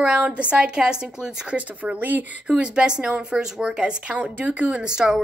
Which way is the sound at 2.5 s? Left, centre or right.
Centre.